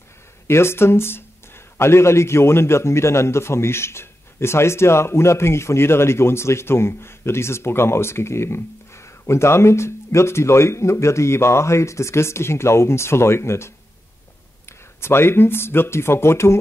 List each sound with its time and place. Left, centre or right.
0.5 s speech: left